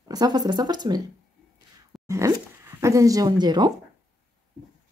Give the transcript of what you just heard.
0.08. مهم، غادي نجيو نديرو.